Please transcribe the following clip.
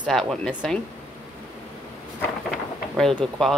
That went missing. Really good quality.